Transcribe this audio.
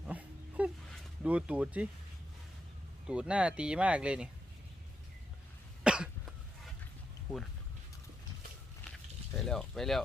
ดูตูดสิ ตูดหน้าตีมากเลยนี่ คุณ ไปแล้วไปแล้ว